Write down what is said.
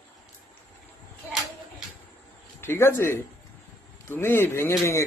ঠিক আছে, তুমি ভেঙে ভেঙে।